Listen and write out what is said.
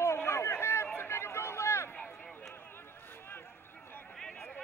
Turn your hips and make him go left.